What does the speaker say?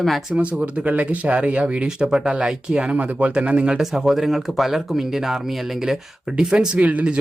Maximum സുഹൃത്തുക്കളിലേക്ക് share ചെയ്യുക. Video ഇഷ്ടപ്പെട്ടാൽ like ചെയ്യാനും അതുപോലെ തന്നെ നിങ്ങളുടെ സഹോദരങ്ങൾക്ക് പലർക്കും ഇന്ത്യൻ ആർമി അല്ലെങ്കിൽ ഡിഫൻസ് ഫീൽഡിൽ.